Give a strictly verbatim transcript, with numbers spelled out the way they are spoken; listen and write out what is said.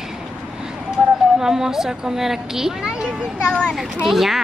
Vamos a comer aquí. Y ya.